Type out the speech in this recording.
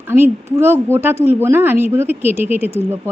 আমি পুরো গোটা তুলবো না, আমি এগুলোকে কেটে কেটে তুলবো।